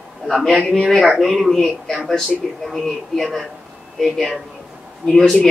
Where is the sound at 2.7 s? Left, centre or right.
Centre.